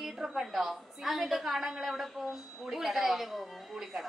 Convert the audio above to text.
തിയേറ്ററൊക്കെ ഉണ്ടോ? സിനിമയൊക്കെ കാണാൻ നിങ്ങൾ എവിടെ പോവും? ഗൂളിക്കടവില് പോകും. ഗൂളിക്കടവ്.